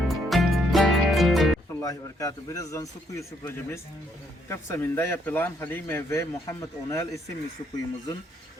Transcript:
Allahi berekatuhu. Birazdan su kuyusu projemiz kapsamında yapılan Halime ve Muhammed Onel isimli su kuyumuzun.